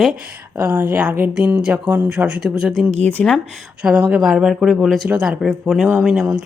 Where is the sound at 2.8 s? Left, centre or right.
Centre.